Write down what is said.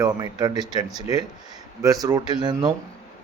Kilometre ഡിസ്റ്റൻസിൽ bus റൂട്ടിൽ നിന്നും.